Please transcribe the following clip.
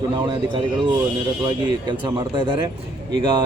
ಚುನಾವಣಾಧಿಕಾರಿಗಳು ನಿರತವಾಗಿ ಕೆಲಸ ಮಾಡ್ತಾ ಇದ್ದಾರೆ. ಈಗ.